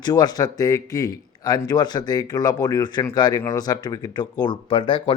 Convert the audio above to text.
5 വർഷത്തേക്കുള്ള പൊല്യൂഷൻ കാര്യങ്ങളും സർട്ടിഫിക്കറ്റൊക്കെ ഉൾപ്പെടെ.